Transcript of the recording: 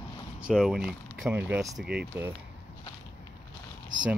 So when you come investigate the cemetery.